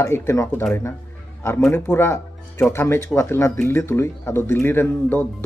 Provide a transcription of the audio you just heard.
4-1 ᱛᱮ ᱱᱚᱣᱟ ᱠᱚ ᱫᱟᱲᱮᱭᱮᱱᱟ᱾ ᱟᱨ ᱢᱚᱱᱤᱯᱩᱨᱟᱜ ᱪੌᱛᱷᱟ ᱢᱮᱪ ᱠᱚ ᱜᱟᱛᱮ ᱞᱮᱱᱟ ᱫᱤᱞᱞᱤ ᱛᱩᱞᱩᱡ, ᱟᱫᱚ ᱫᱤᱞᱞᱤ ᱨᱮᱱ ᱫᱚ